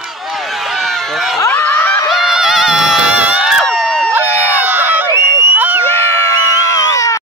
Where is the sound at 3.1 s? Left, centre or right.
Right.